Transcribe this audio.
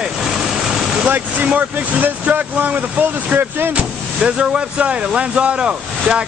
If you'd like to see more pictures of this truck along with a full description, visit our website at lenzauto.com.